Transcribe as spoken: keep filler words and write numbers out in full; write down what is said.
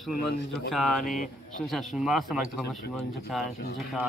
Sul modo di giocare, su, cioè sul mazzo, ma anche proprio sul modo di giocare, sul giocare.